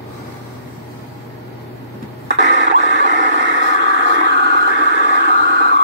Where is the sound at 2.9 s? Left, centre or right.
Right.